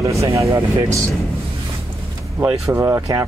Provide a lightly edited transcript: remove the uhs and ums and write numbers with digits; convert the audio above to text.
Another thing I gotta fix. Life of a camper.